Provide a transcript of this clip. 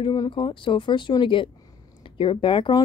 You want to call it. So first you want to get your background.